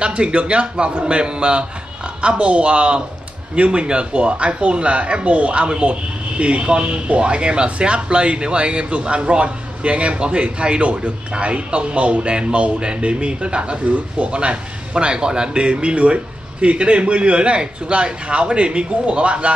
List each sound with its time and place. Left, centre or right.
0.0 s speech: right